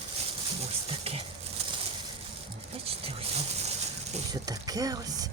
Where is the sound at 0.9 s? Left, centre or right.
Right.